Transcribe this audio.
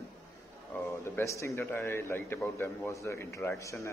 The best thing that I liked about them was the interaction.